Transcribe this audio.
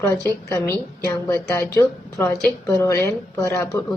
Projek kami yang bertajuk Projek Perolehan Perabot.